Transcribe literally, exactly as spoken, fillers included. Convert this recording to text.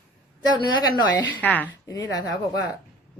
เจ้าเนื้อกันหน่อย ค่ะ ทีนี้หลานสาวบอกว่า